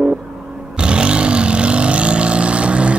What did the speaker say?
(no speech)